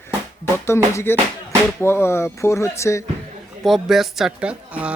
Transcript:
দত্ত মিউজিকের 4 হচ্ছে পপ ব্যাস 4টা। আর।